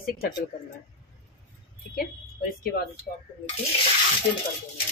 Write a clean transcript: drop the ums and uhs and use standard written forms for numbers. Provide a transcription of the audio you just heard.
Settle करना है, ठीक है। और इसके बाद इसको आपको नीचे फिल कर देना है।